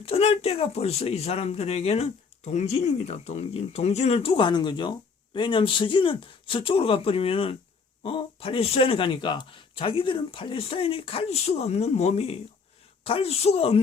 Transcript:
떠날 때가 벌써 이 사람들에게는 동진입니다. 동진. 동진을 두고 가는 거죠. 왜냐하면 서진은 서쪽으로 가버리면은 팔레스타인에 가니까 자기들은 팔레스타인에 갈 수가 없는 몸이에요. 갈 수가 없는.